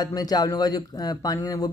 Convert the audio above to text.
में चावलों का जो पानी है वो।